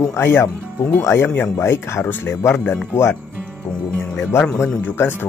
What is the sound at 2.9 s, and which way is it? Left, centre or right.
Speech, left.